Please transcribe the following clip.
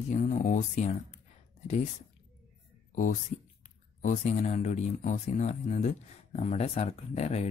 OC ആണ്. That is OC. OC എങ്ങനെ കണ്ടുപിടിക്കും? OC എന്ന് പറയുന്നത് നമ്മുടെ സർക്കിളിന്റെ.